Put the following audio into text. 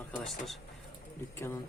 Arkadaşlar, dükkanın.